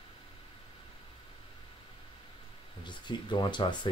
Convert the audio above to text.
And just keep going till I say